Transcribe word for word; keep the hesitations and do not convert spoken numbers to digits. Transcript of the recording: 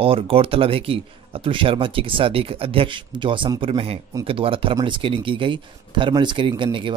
और गौरतलब है कि अतुल शर्मा चिकित्सा अध्यक्ष जो हसनपुर में हैं, उनके द्वारा थर्मल स्कैनिंग की गई। थर्मल स्कैनिंग करने के बाद।